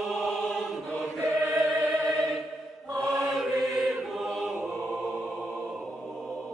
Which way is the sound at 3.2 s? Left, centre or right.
Centre.